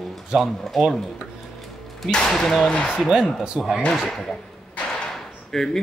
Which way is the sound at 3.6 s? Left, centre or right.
Right.